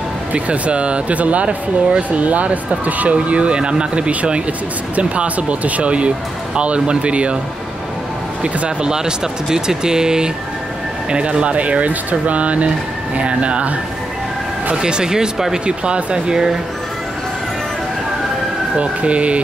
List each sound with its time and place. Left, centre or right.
0.3 s speech: right
4.1 s speech: right
8.4 s speech: right
14.8 s speech: centre
15.6 s speech: right
18.8 s speech: right